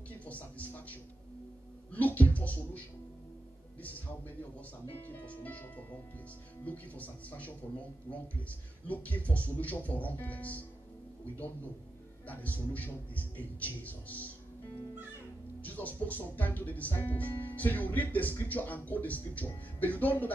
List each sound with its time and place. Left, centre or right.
0.2 s a sound: centre
1.9 s speech: centre
4.4 s speech: left
12.3 s speech: centre
15.6 s speech: left